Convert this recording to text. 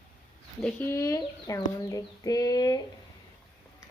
দেখি কেমন দেখতে।